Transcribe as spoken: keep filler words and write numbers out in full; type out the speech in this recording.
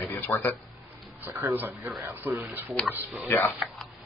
Maybe it's worth it. It's like Cradle's not even good right now. It's literally just force. But like, Yeah.